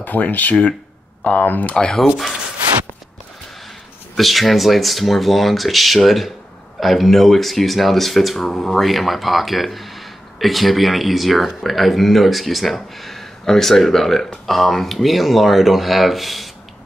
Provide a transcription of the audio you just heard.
Point and shoot. I hope this translates to more vlogs. It should. I have no excuse now. This fits right in my pocket. It can't be any easier. I have no excuse now. I'm excited about it. Me and Laura don't have